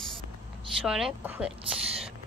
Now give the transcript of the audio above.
Sonic quits.